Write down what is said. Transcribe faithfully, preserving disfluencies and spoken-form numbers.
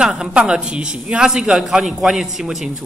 很棒的提醒，因为它是一个考你观念清不清楚。